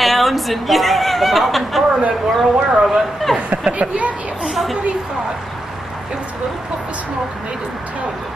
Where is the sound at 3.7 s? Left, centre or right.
Right.